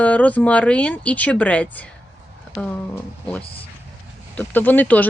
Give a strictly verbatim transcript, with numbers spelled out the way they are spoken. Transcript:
Розмарин і чебрець. Ось. Тобто вони теж.